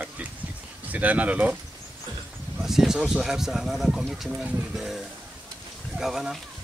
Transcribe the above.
Sidana lolor. But she also has another commitment with the governor.